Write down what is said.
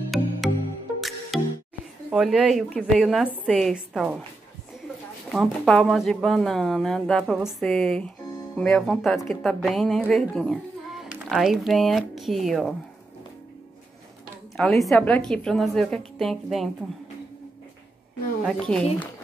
Olha aí o que veio na cesta, ó. Uma palma de banana, dá pra você comer à vontade, que tá bem, né, verdinha. Aí vem aqui, ó. Alice, abre aqui pra nós ver o que é que tem aqui dentro. Não, aqui.